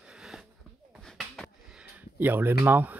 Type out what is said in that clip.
咬人猫。